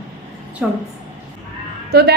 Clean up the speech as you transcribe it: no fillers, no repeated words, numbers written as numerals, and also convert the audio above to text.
চলো। তো।